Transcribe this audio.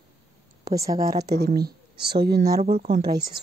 Pues agárrate de mí, soy un árbol con raíces.